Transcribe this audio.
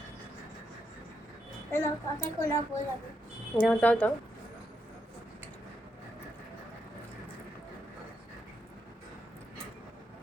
না, কথা কোনা বললাম। দাও দাও দাও।